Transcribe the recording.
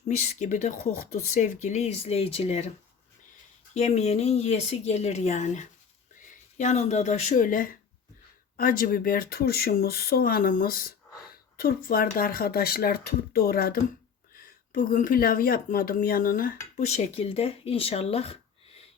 Mis gibi de koktu sevgili izleyicilerim. Yemeğinin yiyesi gelir yani. Yanında da şöyle acı biber, turşumuz, soğanımız, turp vardı arkadaşlar. Turp doğradım. Bugün pilav yapmadım yanına. Bu şekilde inşallah.